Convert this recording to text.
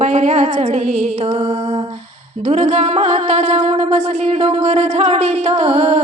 पायऱ्या चढीत. दुर्गा माता जाऊन बसली डोंगर झाडीत.